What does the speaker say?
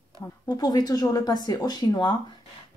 Vous pouvez toujours le passer au chinois.